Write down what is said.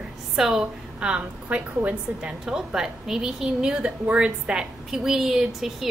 So quite coincidental, but maybe he knew the words that we needed to hear.